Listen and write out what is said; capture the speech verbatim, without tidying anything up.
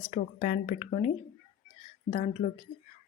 First ఒక pan పెట్టుకొని దాంట్లోకి.